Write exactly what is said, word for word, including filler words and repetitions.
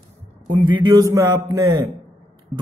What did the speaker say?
उन वीडियोस में आपने।